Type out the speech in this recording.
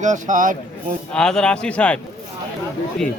60। 1080 60 কি?